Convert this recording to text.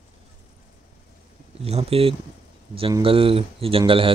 यहाँ पे जंगल ही जंगल है।